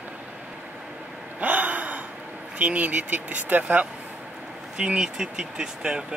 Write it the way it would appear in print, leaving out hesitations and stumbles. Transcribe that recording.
Do you need to take the stuff out? Do you need to take the stuff out?